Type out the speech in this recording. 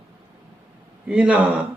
ఈయన.